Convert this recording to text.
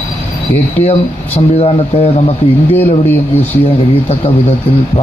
ATM സംവിധാനത്തെ നമുക്ക് ഇന്ത്യയിലെവിടെയും use ചെയ്യാൻ കഴിയത്തക്ക വിധത്തിൽ.